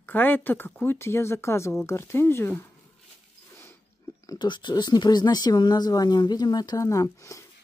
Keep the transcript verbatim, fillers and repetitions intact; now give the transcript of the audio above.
Какая-то, какую-то я заказывала гортензию. То, что с непроизносимым названием. Видимо, это она.